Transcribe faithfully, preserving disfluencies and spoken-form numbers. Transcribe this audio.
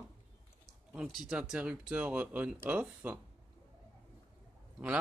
Un petit interrupteur on-off. Voilà.